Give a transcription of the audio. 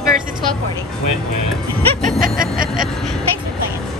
Versus 1240. Went, went. Thanks for playing.